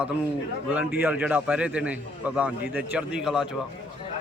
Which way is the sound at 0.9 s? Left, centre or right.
Centre.